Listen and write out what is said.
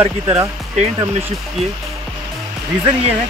की तरह टेंट हमने शिफ्ट किए। रीज़न ये है।